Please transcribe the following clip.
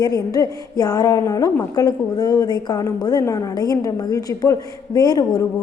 என்று யாரானாலும் மக்களுக்கு உதவுவதைக் காணும்போது நான் அடைகின்ற மகிழ்ச்சி போல் வேறு ஒருபோதும்.